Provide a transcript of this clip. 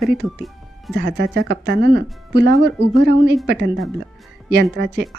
करीत होती. जहाजाच्या कप्तानानं पुलावर उभं राहून एक बटन दाबलं. यंत्राचे.